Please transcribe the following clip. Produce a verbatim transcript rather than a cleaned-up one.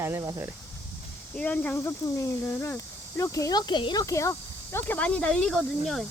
안 해봐서 그래. 이런 장수풍뎅이들은 이렇게 이렇게 이렇게요. 이렇게 많이 날리거든요.